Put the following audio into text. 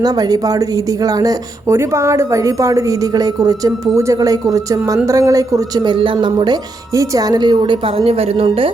വഴിപാട് രീതികളാണ്. ഒരുപാട് വഴിപാട് രീതികളെക്കുറിച്ചും പൂജകളെക്കുറിച്ചും മന്ത്രങ്ങളെക്കുറിച്ചും എല്ലാം നമ്മുടെ ഈ ചാനലിലൂടെ പറഞ്ഞു വരുന്നുണ്ട്.